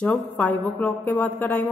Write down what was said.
जब 5 o'clock के बाद का टाइम।